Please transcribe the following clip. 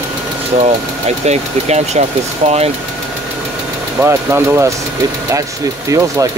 So I think the camshaft is fine, but nonetheless, it actually feels like